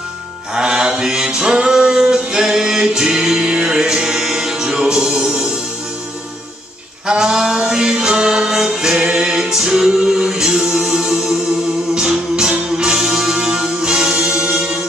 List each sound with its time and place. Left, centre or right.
0.6 s music: centre
7.1 s music: centre
8.9 s a capella: centre
12.1 s music: centre